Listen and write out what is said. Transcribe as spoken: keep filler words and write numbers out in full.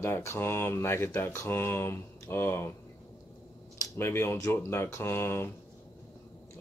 Dot com, Nike dot com, uh, maybe on Jordan dot com.